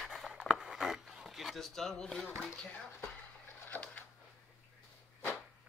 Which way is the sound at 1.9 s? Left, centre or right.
Centre.